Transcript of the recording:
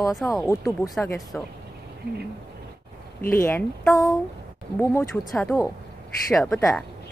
아까워서 옷도 못 사겠어. 连都 뭐뭐조차도 舍不得。